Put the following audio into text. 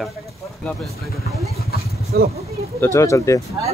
तो चलो चलते हैं।